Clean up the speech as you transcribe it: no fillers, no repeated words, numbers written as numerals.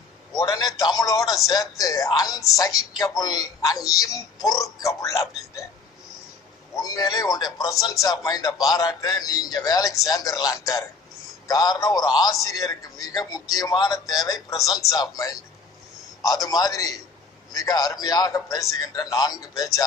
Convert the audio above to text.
உடனே தமிழோட சேர்த்து அன்சகிக்கபிள் அண்ட் இம்பொறுக்கபிள் அப்படின்ட்டேன். உண்மையிலே உன்னுடைய பிரசன்ஸ் ஆஃப் மைண்டை பாராட்டுறேன், நீங்க வேலைக்கு சேர்ந்துடலான்ட்டாரு. காரணம், ஒரு ஆசிரியருக்கு மிக முக்கியமான தேவை presence of mind. அது மாதிரி மிக அருமையாக பேசுகின்ற 4 பேச்சாளர்.